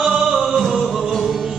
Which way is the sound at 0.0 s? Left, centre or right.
Centre.